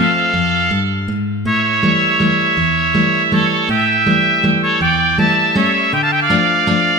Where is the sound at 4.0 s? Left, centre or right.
Centre.